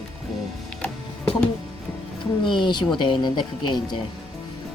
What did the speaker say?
그 톱니식으로 되어 있는데 그게 이제.